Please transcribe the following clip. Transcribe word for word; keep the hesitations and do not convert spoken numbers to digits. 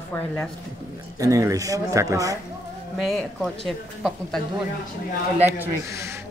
Before I left. In English, There was a Taglish. Car. May kotse papunta dun. Electric.